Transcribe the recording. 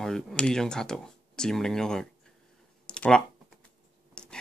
去呢張卡度佔領咗佢。好啦。